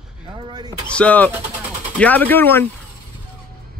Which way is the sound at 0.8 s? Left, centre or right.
Centre.